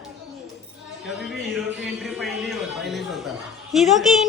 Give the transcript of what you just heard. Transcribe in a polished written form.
कभी भी हीरो की एंट्री पहली होती. पहिलीच होता. हीरो की.